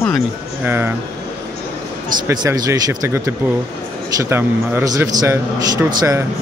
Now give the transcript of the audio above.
Specjalizuje się w tego typu, czy tam rozrywce, sztuce.